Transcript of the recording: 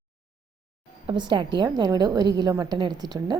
അപ്പോൾ സ്റ്റാർട്ട് ചെയ്യാം. ഞാനിവിടെ 1 കിലോ മട്ടൺ എടുത്തിട്ടുണ്ട്.